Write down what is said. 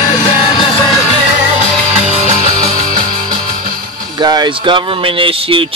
Guys, government issue.